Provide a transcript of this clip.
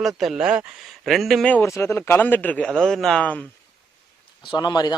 தெரியல, ரெண்டுமே ஒரு சில இடத்துல கலந்துட்டு இருக்கு. அதாவது நான் சொன்ன மாதிரி தான்.